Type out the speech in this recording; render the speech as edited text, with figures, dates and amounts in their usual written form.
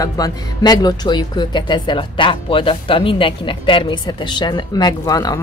Meglocsoljuk őket ezzel a tápoldattal, mindenkinek természetesen megvan a